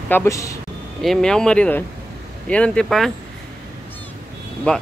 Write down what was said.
ಕಾಬುಷ್. ಏ ಮೇವ್ ಮರಿದ ಏನಂತೀಪ? ಬಾ.